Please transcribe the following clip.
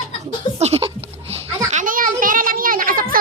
Ano yun? Pera lang yun. Nakasuksok.